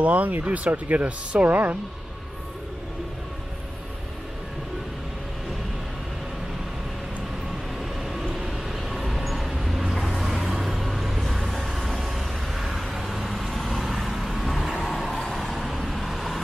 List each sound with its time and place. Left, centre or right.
0.0 s speech: right
8.0 s vehicle: centre